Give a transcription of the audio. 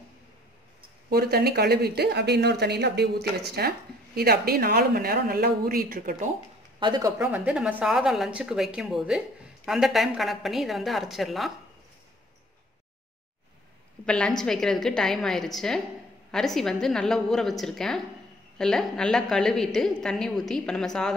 ஒரு தண்ணி கழுவிட்டு அப்படியே இன்னொரு தண்ணியில் அப்படியே ஊற்றி வச்சிட்டேன். இது அப்படியே 4 மணி நேரம் நல்லா ஊறிட்டு இருக்கட்டும். அதுக்கப்புறம் வந்து நம்ம சாதம் லஞ்சுக்கு வைக்கும்போது அந்த டைம் கனெக்ட் பண்ணி இதை வந்து அரைச்சிடலாம். இப்போ லஞ்ச் வைக்கிறதுக்கு டைம் ஆயிடுச்சு. அரிசி வந்து நல்லா ஊற வச்சுருக்கேன். அதில் நல்லா கழுவிட்டு தண்ணி ஊற்றி இப்போ நம்ம சாதம்.